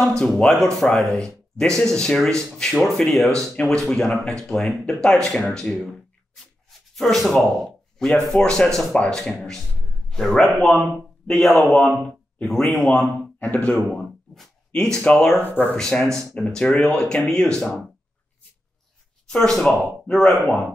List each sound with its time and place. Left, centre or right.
0.0 s speech: centre
7.0 s speech: centre
14.3 s a sound: centre
15.0 s speech: centre
15.4 s speech: left
15.7 s speech: centre
19.2 s speech: centre